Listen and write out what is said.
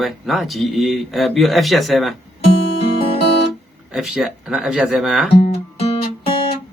နော် G A အဲပြီးတော့ F sharp 7 F sharp နော် F sharp 7က